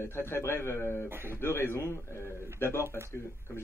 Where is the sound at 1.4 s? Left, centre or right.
Left.